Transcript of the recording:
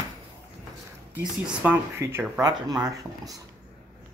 DC Swamp Creature, Roger Marshalls.